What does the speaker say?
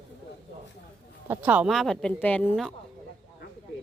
ผัดเข่ามาผัดเป็นแปลนเนาะ